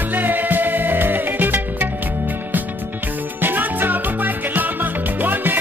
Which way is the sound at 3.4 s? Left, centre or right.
Right.